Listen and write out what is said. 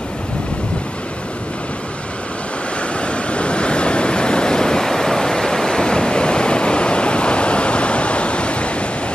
(no speech)